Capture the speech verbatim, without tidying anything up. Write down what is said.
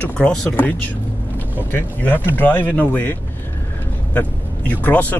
To cross a ridge, okay, you have to drive in a way that you cross a